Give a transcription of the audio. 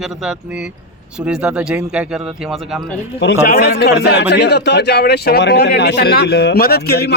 करतात आणि सुरेशदादा जैन काय करतात हे माझं काम नाही. ज्यावेळेस खडसे अडचणीत होतं, ज्यावेळेस शरद पवार यांनी त्यांना मदत केली.